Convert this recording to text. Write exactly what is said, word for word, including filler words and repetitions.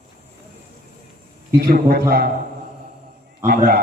কিছু কথা আমরা।